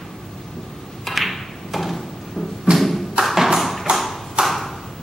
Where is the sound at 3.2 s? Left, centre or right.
Centre.